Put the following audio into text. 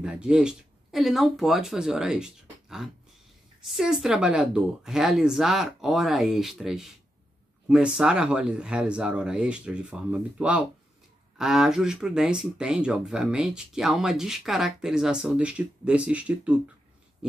Extra, ele não pode fazer hora extra. Tá? Se esse trabalhador realizar hora extras, começar a realizar hora extras de forma habitual, a jurisprudência entende, obviamente, que há uma descaracterização desse instituto.